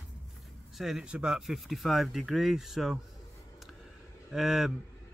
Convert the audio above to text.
Saying it's about 55 degrees, so.